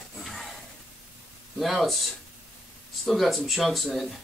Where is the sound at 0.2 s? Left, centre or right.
Centre.